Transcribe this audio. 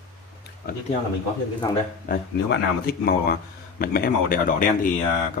Và tiếp theo là mình có thêm cái dòng đây. Đây, nếu bạn nào mà thích màu mạnh mẽ, màu đỏ đen thì các